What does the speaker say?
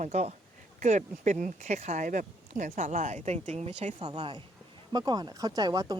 มันก็เกิดเป็นคล้ายๆแบบเหมือนสาหร่าย แต่จริงๆไม่ใช่สาหร่าย เมื่อก่อนอะเข้าใจว่าตรง